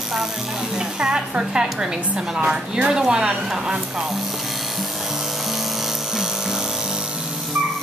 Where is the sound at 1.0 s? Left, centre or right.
Centre.